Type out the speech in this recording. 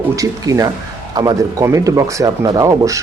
উচিত কিনা আমাদের কমেন্ট বক্সে আপনারা অবশ্যই।